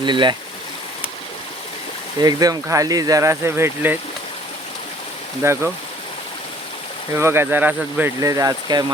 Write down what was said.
आहे एकदम खाली, जरासे भेटले. दाखव, हे बघा, जरासच भेटले आज काय.